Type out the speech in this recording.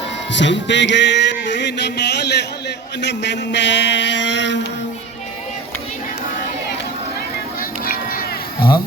ಸಂಪಿಗೆ ಹೂವಿನ ಮಾಲೆ ನಮ್ಮಮ್ಮ.